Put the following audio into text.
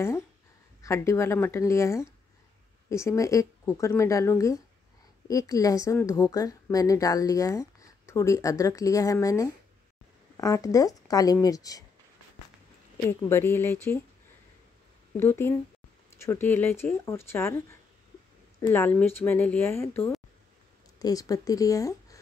है। हड्डी वाला मटन लिया है, इसे मैं एक कुकर में डालूंगी। एक लहसुन धोकर मैंने डाल लिया है, थोड़ी अदरक लिया है मैंने, 8-10 काली मिर्च, एक बड़ी इलायची, 2-3 छोटी इलायची और 4 लाल मिर्च मैंने लिया है, 2 तेज़पत्ती लिया है।